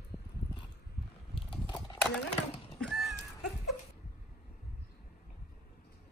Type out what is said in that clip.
No, no, no.